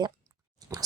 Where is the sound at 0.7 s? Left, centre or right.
Right.